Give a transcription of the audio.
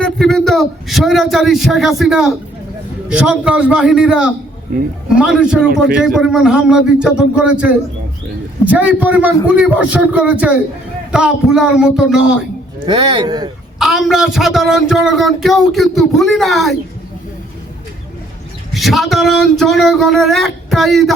নেতৃবৃন্দ, স্বৈরাচারী শেখ হাসিনা, সন্ত্রাস বাহিনীরা মানুষের উপর যেই পরিমাণ হামলা নির্যাতন করেছে, যেই পরিমাণ গুলি বর্ষণ করেছে, তা ভুলার মতো নয়। আমরা সাধারণ জনগণ কেউ কিন্তু ভুলি নাই। সাধারণ জনগণের একটাই।